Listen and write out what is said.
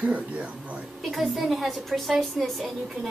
Could, yeah, right. Because then it has a preciseness and you can